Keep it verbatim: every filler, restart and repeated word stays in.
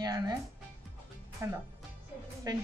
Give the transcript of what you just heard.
ആണ് കണ്ടോ.